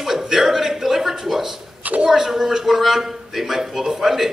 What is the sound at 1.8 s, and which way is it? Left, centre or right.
Speech, right.